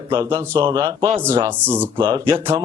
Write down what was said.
Sonra bazı rahatsızlıklar ya.